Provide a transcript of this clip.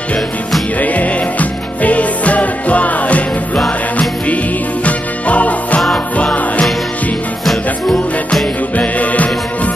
Că din fire e visătoare, floarea nefiind o favoare și nu se dea spune te iubesc.